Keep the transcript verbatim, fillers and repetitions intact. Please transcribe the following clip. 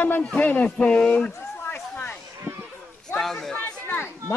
In Tennessee. Steinmetz.